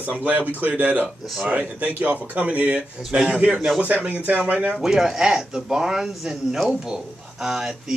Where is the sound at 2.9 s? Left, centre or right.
Centre.